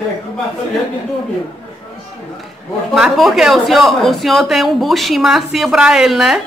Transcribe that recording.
Aqui, mas pelo jeito não dormiu. Mas por quê? O senhor tem um buchinho macio pra ele, né?